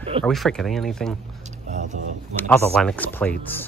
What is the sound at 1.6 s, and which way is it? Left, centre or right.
Speech, centre.